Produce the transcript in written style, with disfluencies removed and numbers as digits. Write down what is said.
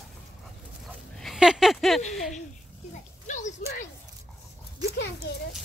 He's like, no, it's mine. You can't get it.